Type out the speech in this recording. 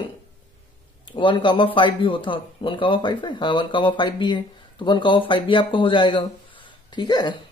1, 5 भी होता, 1, 5 है, हाँ 1, 5 भी है, तो 1, 5 भी आपका हो जाएगा, ठीक है।